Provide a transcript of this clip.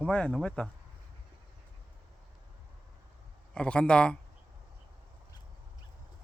그만해, 너무했다. 아빠 간다.